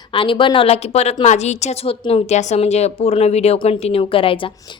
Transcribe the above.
आणि बनवला की परत माझी इच्छाच होत नव्हती असं म्हणजे पूर्ण व्हिडिओ कंटिन्यू करायचा.